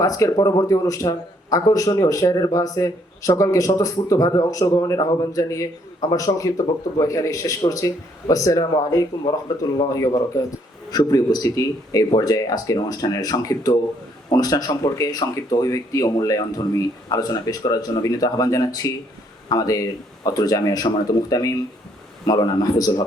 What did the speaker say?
আজকের পরবর্তী অনুষ্ঠান আকর্ষণীয় শেরের বাহাসে সকলকে স্বতঃস্ফূর্তভাবে অংশগ্রহণের আহ্বান জানিয়ে আমার সংক্ষিপ্ত বক্তব্য এখানেই শেষ করছি। আসসালামু আলাইকুম ওয়া রাহমাতুল্লাহি ওয়া বারাকাতুহু। সুপ্রিয় উপস্থিতি, এই পর্যায়ে আজকের অনুষ্ঠানের সংক্ষিপ্ত অনুষ্ঠান সম্পর্কে সংক্ষিপ্ত অভিব্যক্তি ও মূল্যায়নধর্মী আলোচনা পেশ করার জন্য বিনীত আহ্বান জানাচ্ছি আমাদের অত্র জামিয়ার সম্মানিত মুহতামিম মাওলানা মাহফুজুল হক।